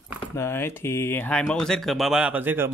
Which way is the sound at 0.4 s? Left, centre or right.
Centre.